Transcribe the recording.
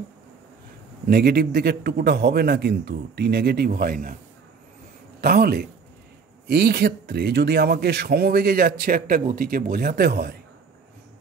Negative দিকের টুকুটা হবে না কিন্তু, টি নেগেটিভ হয় না। তাহলে এই ক্ষেত্রে যদি আমাকে সমবেগে যাচ্ছে একটা গতিকে বোঝাতে হয়।